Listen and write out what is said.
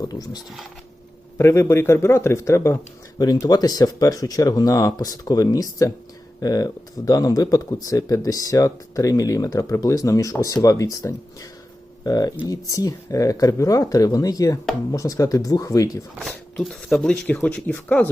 Потужності. При виборі карбюраторів треба орієнтуватися в першу чергу на посадкове місце. В даному випадку це 53 мм приблизно міжосьова відстань. І ці карбюратори, вони є, можна сказати, двох видів. Тут в табличці хоч і вказують,